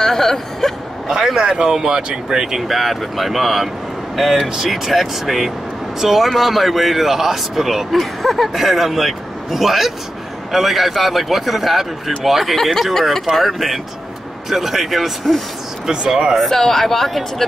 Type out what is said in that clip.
I'm at home watching Breaking Bad with my mom, and she texts me, so I'm on my way to the hospital. And I'm like, what? And I thought, what could have happened between walking into her apartment to it was bizarre. So I walk into the